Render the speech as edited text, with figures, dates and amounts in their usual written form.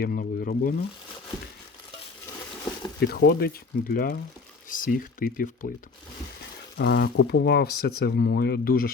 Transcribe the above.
Вироблено. Підходить для всіх типів плит. Купував все це в Мою, дуже.